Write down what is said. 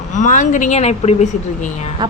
அம்மாங்கிறீங்க, நான் இப்படி பேசிட்டு இருக்கீங்க.